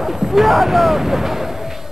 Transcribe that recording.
We are.